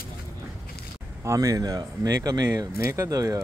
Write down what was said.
ආ, මේකද ඔය?